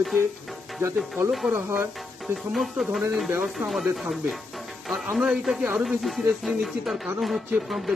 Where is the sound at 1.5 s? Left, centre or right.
Right.